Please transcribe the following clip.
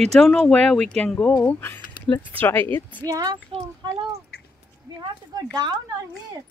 We don't know where we can go. Let's try it. We have to, hello. We have to go down or here?